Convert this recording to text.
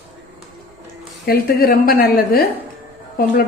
ஹெல்த்துக்கு ரொம்ப நல்லது. பொம்பளை.